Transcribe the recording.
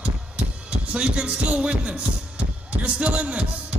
So you can still win this. You're still in this.